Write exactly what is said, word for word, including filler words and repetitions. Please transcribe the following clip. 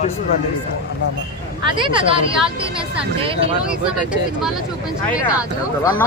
అదే కదా రియాలిటీనెస్ అంటే. హీరోయిజం అంటే సినిమాలో చూపించడమే కాదు.